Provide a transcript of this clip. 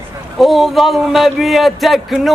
وظلمة بيتك.